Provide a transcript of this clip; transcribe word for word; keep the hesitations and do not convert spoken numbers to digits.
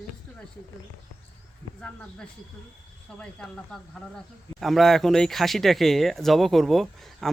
বেশি করুক, জান্নাতবাসী করুক, সবাইকে আল্লাহ পাক ভালো রাখুক। আমরা এখন এই খাসিটাকে জব করব।